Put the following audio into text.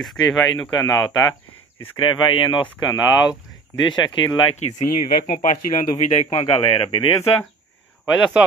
Inscreva aí no canal, tá? Se inscreve aí no nosso canal, deixa aquele likezinho e vai compartilhando o vídeo aí com a galera, beleza? Olha só,